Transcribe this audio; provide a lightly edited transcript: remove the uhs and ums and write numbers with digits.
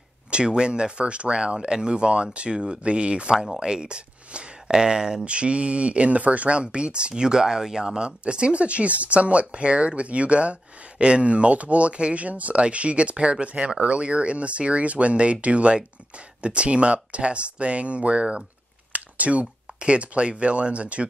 to win the first round and move on to the final 8. And she, in the first round, beats Yuga Aoyama. It seems that she's somewhat paired with Yuga in multiple occasions. Like, she gets paired with him earlier in the series when they do, like, the team-up test thing where two kids play villains and two